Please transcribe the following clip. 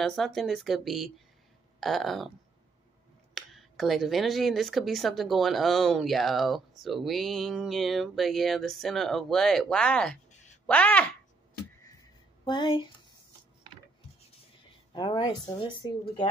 Something. This could be collective energy, and this could be something going on, y'all. So we, but yeah, the center of what? Why? Why? Why? All right, so let's see what we got.